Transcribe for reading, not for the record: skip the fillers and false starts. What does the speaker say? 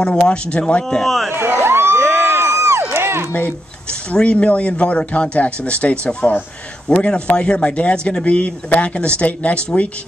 In Washington like that. We've made 3 million voter contacts in the state so far. We're going to fight here. My dad's going to be back in the state next week.